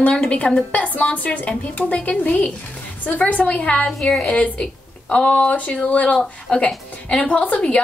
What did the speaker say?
Learn to become the best monsters and people they can be. So the first one we have here is, oh, she's a little, okay, an impulsive